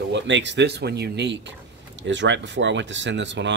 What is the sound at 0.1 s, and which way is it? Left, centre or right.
Speech, right.